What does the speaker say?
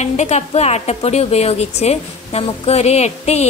2 cup ആട്ടപ്പൊടി ഉപയോഗിച്ച് നമുക്ക് ഒരു 8